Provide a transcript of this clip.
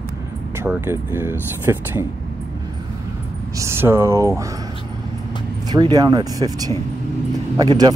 Target is 15. So 3 down at 15. I could definitely